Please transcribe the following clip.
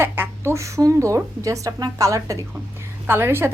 এত সুন্দর, জাস্ট আপনার কালারটা দেখুন, কালারের সাথে।